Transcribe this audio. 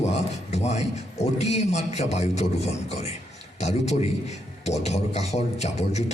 ধোঁৱাই অতিমাত্ৰা বায়ু প্ৰদূষণ কৰে। তাৰোপৰি পথৰ কাষৰ জাবৰ জোঁথৰ।